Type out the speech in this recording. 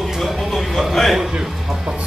はい。 8発。